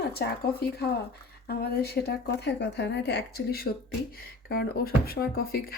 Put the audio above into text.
চা কফি খাওয়া আমাদের সেটা কথায় কথা না, এটা অ্যাকচুয়ালি সত্যি। কারণ ও সবসময় কফি।